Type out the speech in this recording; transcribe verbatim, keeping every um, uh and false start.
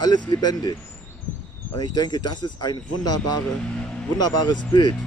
Alles lebendig. Und ich denke, das ist ein wunderbare, wunderbares Bild.